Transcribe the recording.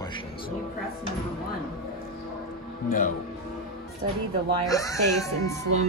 Questions. You press number 1. No. Study the liar's face in slow